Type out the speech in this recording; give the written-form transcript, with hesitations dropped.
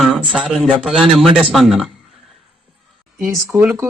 Sir అని చెప్పగానే ఎమ్మటే స్పందన. ఈ స్కూలుకు.